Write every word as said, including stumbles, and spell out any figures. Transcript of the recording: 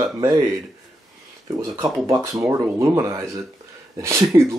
Made. If it was a couple bucks more to aluminize it, and she'd